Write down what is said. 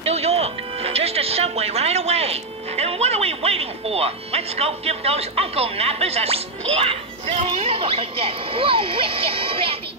New York. Just a subway right away. Then what are we waiting for? Let's go give those Uncle Nappers a splat! They'll never forget. Whoa, with you, Scrappy.